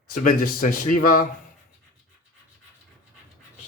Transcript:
Czy będziesz szczęśliwa?